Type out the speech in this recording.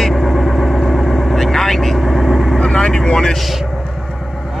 Like 90. I'm 91-ish.